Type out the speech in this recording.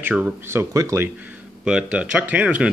So quickly, but Chuck Tanner's going to